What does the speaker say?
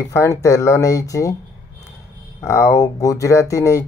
Refined ତେଲ ନେଇଛି, ଆଉ ଗୁଜୁରାତି ନେଇଛି।